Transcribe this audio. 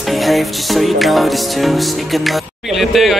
Behave just so you notice too. Sneaking लेते हैं।